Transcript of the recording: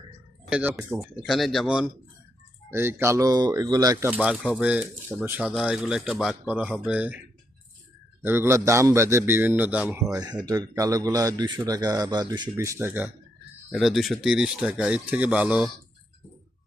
এখানে যেমন এই কালো এগুলো একটা বাঘ হবে, তারপর সাদা এগুলো একটা বাঘ করা হবে। এগুলোর দাম বেঁধে বিভিন্ন দাম হয়। হয়তো কালোগুলা 200 টাকা বা 220 টাকা, এটা 230 টাকা। এর থেকে ভালো।